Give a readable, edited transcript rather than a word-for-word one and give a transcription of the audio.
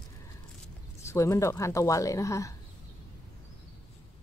สวยเหมือนดอกทานตะวันเลยนะคะ